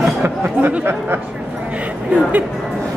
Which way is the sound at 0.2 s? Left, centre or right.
Right.